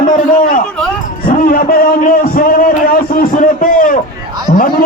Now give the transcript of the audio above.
శ్రీ అభయాంజనేయ స్వామి వారి ఆశీస్సులతో.